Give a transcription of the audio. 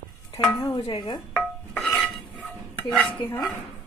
ठंडा हो जाएगा, फिर इसके हम।